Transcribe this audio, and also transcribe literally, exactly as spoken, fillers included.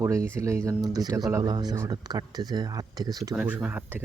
পড়ে গেছিলো, এই জন্য দুইটা কলা আছে হঠাৎ কাটতে যেয়ে হাত থেকে ছুটে অনেক সময় হাত থেকে।